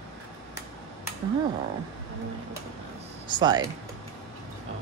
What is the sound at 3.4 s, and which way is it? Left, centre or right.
Speech, centre.